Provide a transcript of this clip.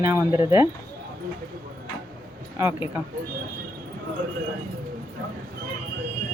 வந்துடுது. ஓகேக்கா.